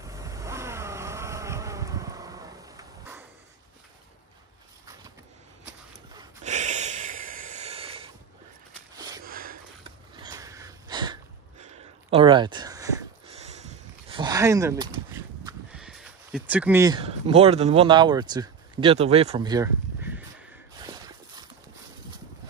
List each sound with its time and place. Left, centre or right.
0.0 s vehicle: centre
6.4 s snort: right
8.9 s sniff: centre
9.2 s a sound: right
10.1 s sniff: centre
12.1 s speech: centre
13.3 s a sound: right; by 20.2 s centre